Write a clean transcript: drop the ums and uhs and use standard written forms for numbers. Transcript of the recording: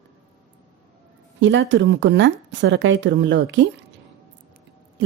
ఇలా తురుముకున్న సొరకాయ తురుములోకి.